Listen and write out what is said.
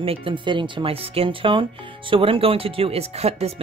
Make them fitting to my skin tone. So what I'm going to do is cut this.